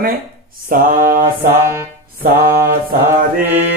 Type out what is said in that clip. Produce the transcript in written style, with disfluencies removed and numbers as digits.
सा सा सा सा रे।